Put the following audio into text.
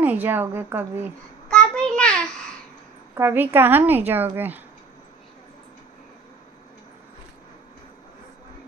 नहीं जाओगे कभी? कभी ना। कभी कहाँ नहीं जाओगे?